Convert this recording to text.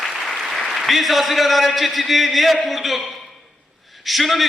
Biz Haziran Hareketi'ni niye kurduk? Şunun